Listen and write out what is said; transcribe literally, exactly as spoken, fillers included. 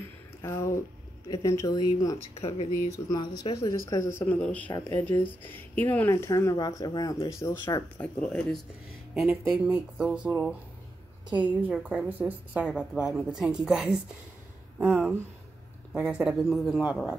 I'll eventually want to cover these with moss, especially just because of some of those sharp edges. Even when I turn the rocks around, they're still sharp, like little edges. And if they make those little caves or crevices, sorry about the bottom of the tank, you guys. Um, like I said, I've been moving lava rocks.